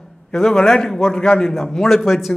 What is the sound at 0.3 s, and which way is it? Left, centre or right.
A man's voice, centre.